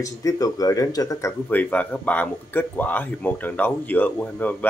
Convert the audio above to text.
Xin tiếp tục gửi đến cho tất cả quý vị và các bạn một cái kết quả hiệp 1 trận đấu giữa U23.